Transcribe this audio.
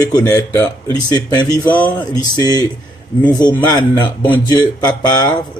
Rekonèt li se pen vivan, li se nouvo mann Bondye Papa.